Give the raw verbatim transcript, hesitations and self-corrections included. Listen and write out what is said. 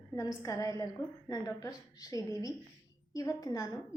ನಮಸ್ಕಾರ ಎಲ್ಲರಿಗೂ, ನಾನು ಡಾಕ್ಟರ್ ಶ್ರೀದೇವಿ. ಇವತ್ತು ನಾನು.